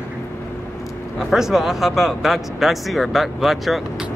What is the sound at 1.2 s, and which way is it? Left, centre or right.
Speech, centre.